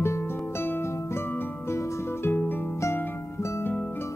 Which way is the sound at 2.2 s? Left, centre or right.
Left.